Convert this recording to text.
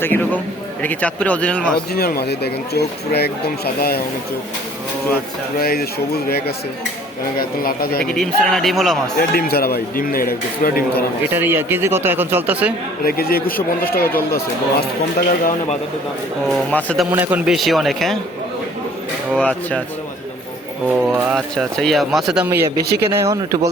কিরকম? এটা কি চাঁদপুরে অরিজিনাল মাছ? অরিজিনাল মাছ, এই দেখেন চোখ পুরো একদম সাদা, এমন চোখ। চোখ পুরো এই যে সবুজ র্যাক আছে, একদম লাটা যায়। এটা কি ডিম ছাড়া না ডিমওয়ালা মাছ? এটা ডিম ছাড়া ভাই, ডিম নেই, এটা পুরো ডিম ছাড়া মাছ। এটার ইয়া কেজি কত এখন চলতেছে? এটা কেজি 2150 টাকা চলতেছে। মাছ কম থাকার কারণে বাজারটার দাম। ও, মাছের দাম মনে হয় এখন বেশি অনেক। হ্যাঁ, ও আচ্ছা আচ্ছা, ও আচ্ছা আচ্ছা। ইয়া মাছের দাম ইয়া বেশি কেন এখন একটু বল।